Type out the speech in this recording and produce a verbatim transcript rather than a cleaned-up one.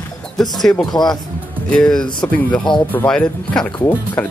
This tablecloth is something the hall provided. Kind of cool, kind of.